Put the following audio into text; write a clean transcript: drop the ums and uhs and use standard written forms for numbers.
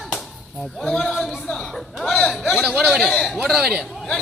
ஓட ஓட ஓட ஓடுறா வேடியா.